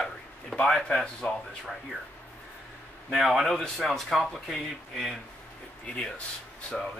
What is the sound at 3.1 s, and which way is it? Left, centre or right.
Speech, centre.